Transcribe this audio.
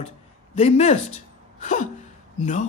They missed. Huh. No.